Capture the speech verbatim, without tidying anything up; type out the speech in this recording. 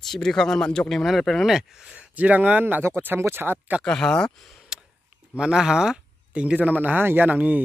Chibriko angan manjok ni mana reperang ne. Jirangan na·tok gitchamko cha·at kakaha manaha tingdi jona manaha ia nangni.